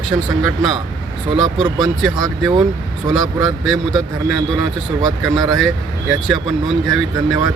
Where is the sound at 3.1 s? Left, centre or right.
Centre.